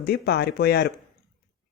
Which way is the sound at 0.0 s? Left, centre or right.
Left.